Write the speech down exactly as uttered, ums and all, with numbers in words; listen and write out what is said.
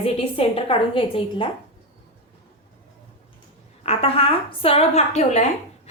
It is centre काढून घ्यायचा इथला. आता हा सरळ भाग ठेवलाय.